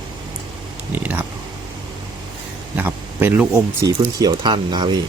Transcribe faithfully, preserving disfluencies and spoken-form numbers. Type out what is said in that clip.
นี่นะครับ นะครับ เป็นลูกอมสีพึ่งเขียวท่านนะครับพี่